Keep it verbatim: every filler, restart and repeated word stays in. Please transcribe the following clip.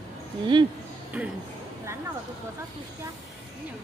Ừ. Lán nào là tôi có sát.